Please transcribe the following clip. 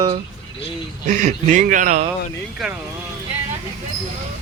ನೀನ್ ಕಣೋ, ನೀನ್ ಕಣೋ.